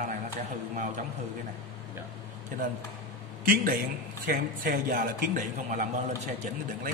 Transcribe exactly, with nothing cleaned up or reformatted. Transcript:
Này nó sẽ hư, mau chóng hư cái này. Dạ. Cho nên kiến điện, xe, xe giờ là kiến điện không mà làm ơn lên xe chỉnh đừng lấy.